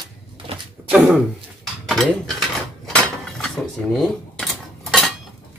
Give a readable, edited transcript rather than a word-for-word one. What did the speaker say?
Okey. Masuk sini.